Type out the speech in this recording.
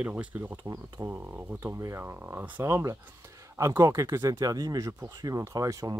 On risque de retomber ensemble. Encore quelques interdits, mais je poursuis mon travail sur